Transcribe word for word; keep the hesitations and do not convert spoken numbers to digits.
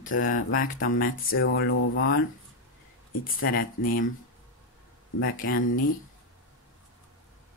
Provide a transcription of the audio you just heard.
Vágtam metszőollóval, itt szeretném bekenni.